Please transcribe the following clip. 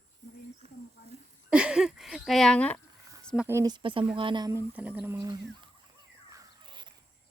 Kaya nga, mas makinis pa sa mukha namin talaga namang.